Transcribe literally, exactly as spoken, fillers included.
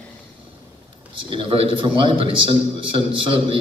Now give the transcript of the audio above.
In a very different way, but he certainly.